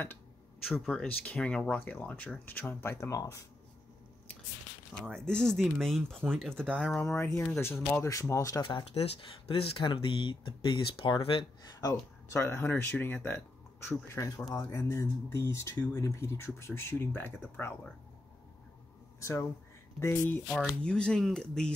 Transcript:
That trooper is carrying a rocket launcher to try and fight them off. Alright, this is the main point of the diorama right here. There's some other small stuff after this, but this is kind of the biggest part of it. Oh, sorry, that hunter is shooting at that trooper transport hog, and then these two NMPD troopers are shooting back at the Prowler. So they are using these